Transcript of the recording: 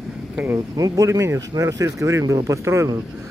Ну, более-менее, наверное, в советское время было построено.